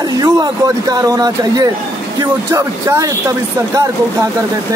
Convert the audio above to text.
युवा को अधिकार होना चाहिए कि वो जब चाहे तब इस सरकार को उठा कर।